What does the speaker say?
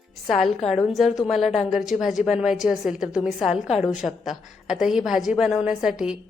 साल काढून जर तुम्हाला डांगरची भाजी बनवायची असेल तर तुम्ही साल काढू शकता. आता ही भाजी बनवण्यासाठी